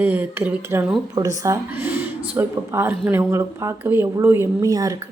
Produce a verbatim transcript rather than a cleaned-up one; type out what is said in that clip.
திருவிக்கிறணும் பொடுசாக. So இப்போ பாருங்களேன், உங்களுக்கு பார்க்கவே எவ்வளோ எம்மியாக இருக்குது.